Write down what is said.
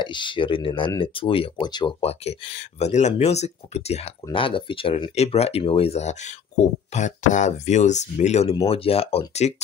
24 tu ya kuachiwa kwake. Vanillah Music kupitia Hakunaga featuring Ibra imeweza kupata views milioni 1 on TikTok.